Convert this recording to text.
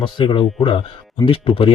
ಸಮಸ್ಯೆಗಳು ಕೂಡ ಒಂದಿಷ್ಟು ಪರಿಹಾರ.